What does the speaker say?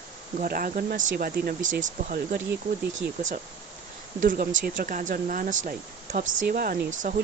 घर आँगनमा सेवा दिन विशेष पहल गरिएको देखिएको छ। दुर्गम क्षेत्रका जनमानसलाई थप सेवा अनि।